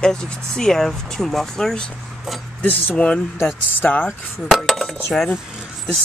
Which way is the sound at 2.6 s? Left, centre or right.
Left.